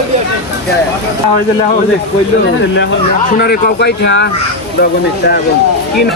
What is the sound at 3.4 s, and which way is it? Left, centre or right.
Speech, left.